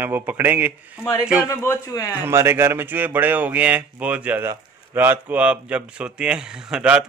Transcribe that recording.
वो पकड़ेंगे। हमारे घर में बहुत चूहे हैं। हमारे घर में चूहे बड़े हो गए हैं बहुत ज़्यादा। रात को आप जब सोते हैं, रात।